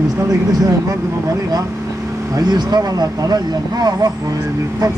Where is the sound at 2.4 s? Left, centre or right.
Right.